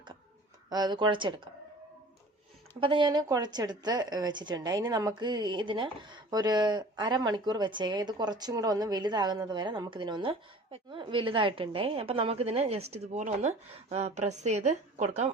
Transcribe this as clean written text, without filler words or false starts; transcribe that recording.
അത് കുഴച്ചെടുക്കാം. അപ്പോൾ അത് ഞാൻ കുഴച്ചെടുത്ത് വെച്ചിട്ടുണ്ട്. ഇനി നമുക്ക് ഇതിന് ഒരു അരമണിക്കൂർ വെച്ചേക്കാം. ഇത് കുറച്ചും കൂടെ ഒന്ന് വലുതാകുന്നത് വരെ നമുക്കിതിനൊന്ന് വലുതായിട്ടുണ്ടേ. അപ്പം നമുക്കിതിനെ ജസ്റ്റ് ഇതുപോലെ ഒന്ന് പ്രസ് ചെയ്ത് കൊടുക്കാം.